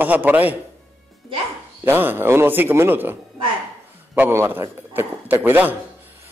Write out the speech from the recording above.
Pasar por ahí. ¿Ya? Ya, unos 5 minutos. Vale. Vamos, Marta, te cuidas.